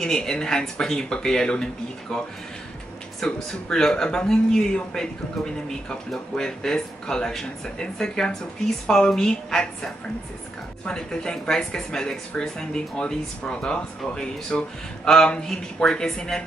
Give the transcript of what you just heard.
Ini-enhance pa niya yung pagka-yellow ng teeth ko. So, super love. Abangan niyo yung pwede kong gawin na makeup look with this collection sa Instagram. So, please follow me at Sef Francisca. Just wanted to thank Vice Cosmetics for sending all these products. Okay, so, hindi porke sinend